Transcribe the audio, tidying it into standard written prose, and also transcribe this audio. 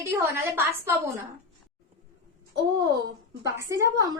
Ready হ, নাহলে বাস পাবো না। ও, বাসে যাবো আমরা?